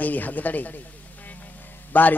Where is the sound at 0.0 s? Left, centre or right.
Left.